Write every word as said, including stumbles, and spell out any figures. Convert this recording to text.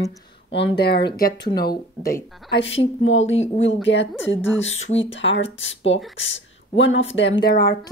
On their get to know date. I think Molly will get the Sweethearts box. One of them, there are.